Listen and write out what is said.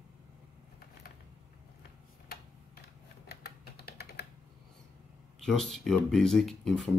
Just your basic information.